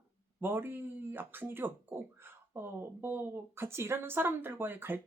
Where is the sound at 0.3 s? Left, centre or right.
Right.